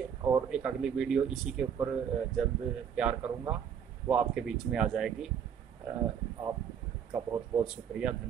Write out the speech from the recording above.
और एक अगली वीडियो इसी के ऊपर जल्द तैयार करूँगा, वो आपके बीच में आ जाएगी। आपका बहुत बहुत शुक्रिया, धन्यवाद।